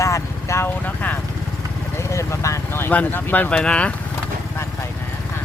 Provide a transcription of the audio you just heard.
บ้านเก่าเนาะค่ะ ก็ได้เอินมาบ้านหน่อย บ้าน เนาะพี่น้อง บ้านไปนะ บ้านไปนะค่ะ